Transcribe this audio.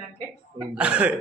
Oke.